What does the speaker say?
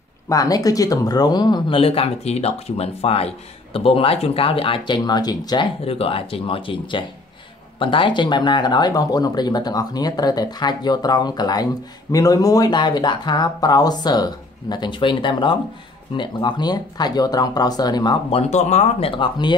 បាទនេះគឺជាទម្រង់នៅលើកម្មវិធី Document File។ ដំបូងឡើយជួនកាលវាអាចចេញមកជាអញ្ចេះឬក៏អាចចេញមកជាអញ្ចេះប៉ុន្តែចេញបែបណាក៏ដោយបងប្អូននិងប្រិយមិត្តទាំងអស់គ្នាត្រូវតែ touch យកត្រង់កន្លែងមានមួយមួយដែលវាដាក់ថា browser នៅខាងឆ្វេងនេះតែម្ដងអ្នកទាំងអស់គ្នា touch យកត្រង់ browser នេះមកបន្ទាប់មកអ្នកទាំងអស់គ្នា។